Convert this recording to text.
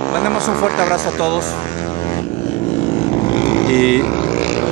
Mandamos un fuerte abrazo a todos y